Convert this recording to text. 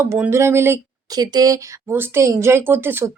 বন্ধুরা মিলে খেতে বসতে, এনজয় করতে সত্যি।